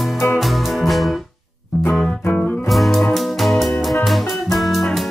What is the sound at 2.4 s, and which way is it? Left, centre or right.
Music, centre.